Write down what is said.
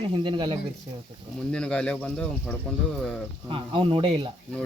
ಹಿಂದಿನ ಗಾಲ್ಯಾಗ ಬಿದ್ದು. ಮುಂದಿನ ಗಾಲಿಯಾಗ ಬಂದು ಅವ್ನು ಹೊಡ್ಕೊಂಡು. ಹಾಂ, ಅವ್ನು ನೋಡೇ ಇಲ್ಲ.